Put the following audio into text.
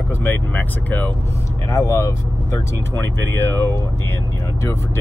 Was made in Mexico, and I love 1320 video and, you know, do it for